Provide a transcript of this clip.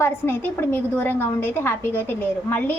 Person అయితే ఇప్పుడు మీకు దూరంగా ఉండి అయితే హ్యాపీగా అయితే లేరు. మళ్ళీ.